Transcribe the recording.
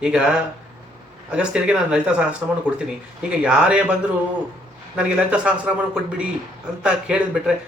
ಈಗ ಅಗಸ್ತ್ಯರಿಗೆ ನಾನು ಲಲಿತಾ ಸಹಸ್ರನಾಮವನ್ನು ಕೊಡ್ತೀನಿ. ಈಗ ಯಾರೇ ಬಂದರೂ ನನಗೆ ಲಲಿತಾ ಸಹಸ್ರನಾಮವನ್ನು ಕೊಟ್ಬಿಡಿ ಅಂತ ಕೇಳಿದ್ಬಿಟ್ರೆ.